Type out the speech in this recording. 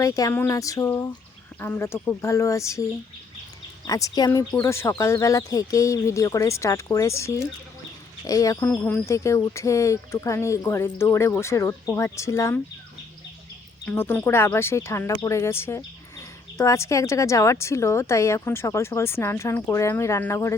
সবাই কেমন আছো? আমরা তো খুব ভালো আছি। আজকে আমি পুরো সকালবেলা থেকেই ভিডিও করে স্টার্ট করেছি। এই এখন ঘুম থেকে উঠে একটুখানি ঘরের দৌড়ে বসে রোদ পোহাচ্ছিলাম। নতুন করে আবার সেই ঠান্ডা পড়ে গেছে। তো আজকে এক জায়গায় যাওয়ার ছিল, তাই এখন সকাল সকাল স্নান টান করে আমি রান্নাঘরে।